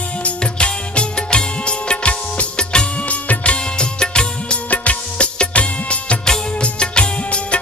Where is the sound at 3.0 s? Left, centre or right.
Left.